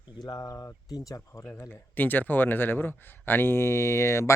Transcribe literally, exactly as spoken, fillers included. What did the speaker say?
हिला तीन चार फवारण्या झाल्या. तीन चार फवारण्या झाल्या, बरोबर. आणि.